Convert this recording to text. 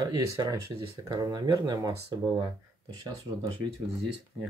Если раньше здесь такая равномерная масса была, то сейчас уже даже, видите, вот здесь вот.